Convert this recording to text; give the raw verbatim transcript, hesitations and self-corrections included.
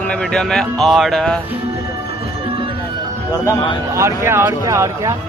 में वीडियो में। और और क्या और क्या और क्या।